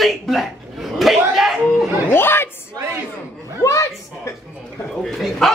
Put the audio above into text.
Peep black. Peep that. What? What?